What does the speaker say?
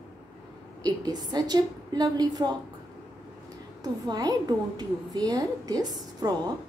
It is such a lovely frock. So why don't you wear this frock?